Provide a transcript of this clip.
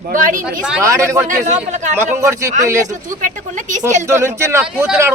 బాడీని కూడా తీసి ముఖం కూడా చూపించలేదు. చూపెట్టకుండా తీసుకెళ్తారు. పొద్దు నుంచి నా కూతురు.